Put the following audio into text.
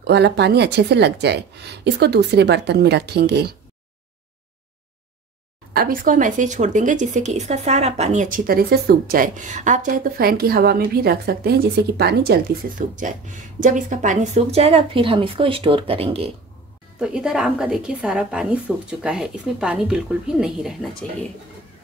वाला पानी अच्छे से लग जाए। इसको दूसरे बर्तन में रखेंगे। अब इसको हम ऐसे ही छोड़ देंगे जिससे कि इसका सारा पानी अच्छी तरह से सूख जाए। आप चाहे तो फैन की हवा में भी रख सकते हैं जिससे कि पानी जल्दी से सूख जाए। जब इसका पानी सूख जाएगा फिर हम इसको स्टोर करेंगे। तो इधर आम का देखिए सारा पानी सूख चुका है, इसमें पानी बिल्कुल भी नहीं रहना चाहिए।